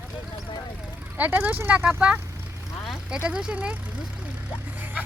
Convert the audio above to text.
ఎట్ట చూసిందా కప్ప? ఎట్ట చూసింది?